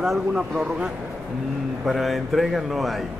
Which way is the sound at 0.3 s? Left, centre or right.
Centre.